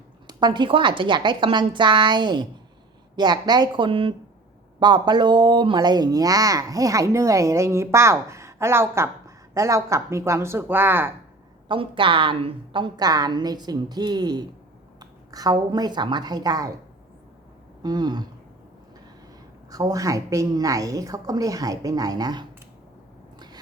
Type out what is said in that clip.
บางทีเขาอาจจะอยากได้กำลังใจ อยากได้คน ปลอบประโลมอะไรอย่างเงี้ย ให้หายเหนื่อยอะไรอย่างงี้เปล่า แล้วเรากลับมีความรู้สึกว่า ต้องการในสิ่งที่ เขาไม่สามารถให้ได้ เขาหายไปไหน เขาก็ไม่ได้หายไปไหนนะ